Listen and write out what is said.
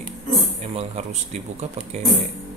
Emang harus dibuka pakai.